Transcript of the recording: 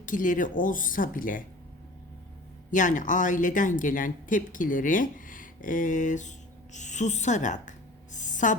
Tepkileri olsa bile, yani aileden gelen tepkileri susarak,